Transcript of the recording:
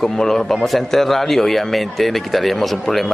Cómo lo vamos a enterrar y obviamente le quitaríamos un problema.